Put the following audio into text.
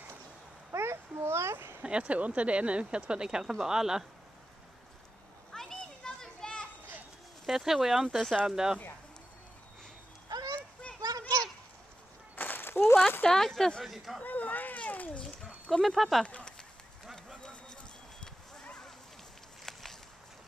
Where's more? Jag tror inte det nu. Jag tror det kanske var alla. I need another basket. Det tror jag inte, Sander. Oh, akta, akta. Gå med pappa.